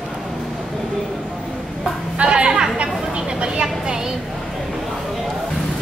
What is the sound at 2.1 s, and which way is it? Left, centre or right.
Music, right.